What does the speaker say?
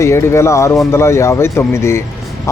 7,659.